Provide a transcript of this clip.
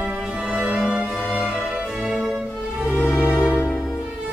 (no speech)